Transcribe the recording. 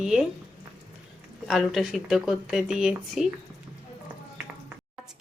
দিয়ে আলুটা সিদ্ধ করতে দিয়েছি।